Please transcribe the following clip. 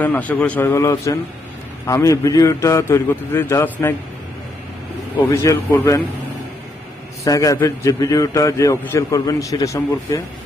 আশা করি সবাই ভালো আছেন। আমি এই ভিডিওটা তৈরি করতে যারা স্ন্যাক অফিসিয়াল করবেন, স্ন্যাক অ্যাপের যে ভিডিওটা যে অফিসিয়াল করবেন সেটা সম্পর্কে।